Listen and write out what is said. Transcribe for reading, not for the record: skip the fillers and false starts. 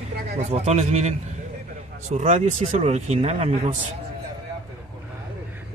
Los botones, miren. Su radio sí es el original, amigos.